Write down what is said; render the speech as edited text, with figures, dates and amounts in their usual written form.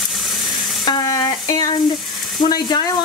And when I dial